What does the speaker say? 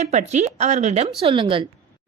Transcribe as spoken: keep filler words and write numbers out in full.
பற்றி அவர்களிடம் சொல்லுங்கள்.